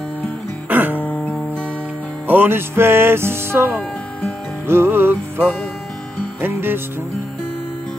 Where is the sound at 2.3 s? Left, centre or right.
Right.